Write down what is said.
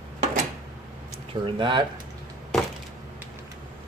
Turn that.